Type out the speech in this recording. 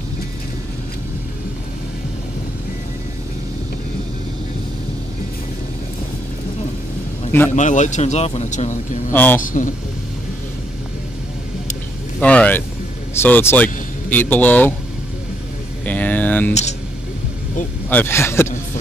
No. My light turns off when I turn on the camera. Oh. All right. So it's like 8 below, and I've had.